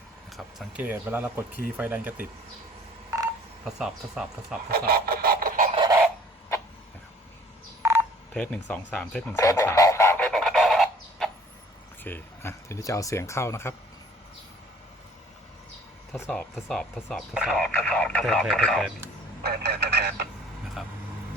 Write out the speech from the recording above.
นะครับ สังเกตเวลาเรากดคีย์ไฟแดงจะติด ทดสอบทดสอบทดสอบทดสอบนะครับ test 1 2 3 test 1 2 3โอเค อ่ะ ทีนี้จะเอาเสียงเข้านะครับ ทดสอบทดสอบทดสอบทดสอบ test test test test นะครับ